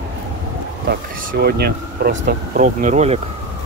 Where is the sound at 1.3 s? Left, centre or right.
Right.